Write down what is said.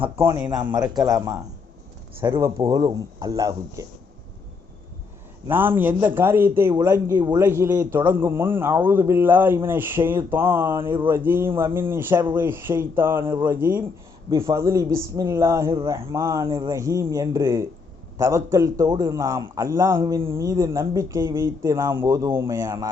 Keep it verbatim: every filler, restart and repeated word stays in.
ஹக்கோனை நாம் மறக்கலாமா? சர்வ புகழும் அல்லாஹுக்கே. நாம் எந்த காரியத்தை உலங்கி உலகிலே தொடங்கும் முன் அவுது பில்லாஹி மினஷ் ஷைத்தானிர் ரஜீம் வ மின் ஷர்ரி ஷைத்தானிர் ரஜீம் பி ஃபதுலி பிஸ்மில்லாஹிர் ரஹ்மானிர் ரஹீம் என்று தவக்கல்தோடு நாம் அல்லாஹுவின் மீது நம்பிக்கை வைத்து நாம் ஓதுவோமேயானால்.